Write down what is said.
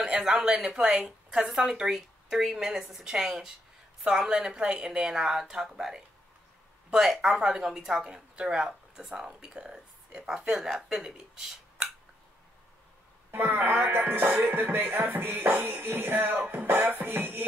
As I'm letting it play, because it's only three minutes and some change. So I'm letting it play and then I'll talk about it. But I'm probably going to be talking throughout the song because if I feel it, I feel it, bitch. I got the shit that they F-E-E-E-L, F-E-E.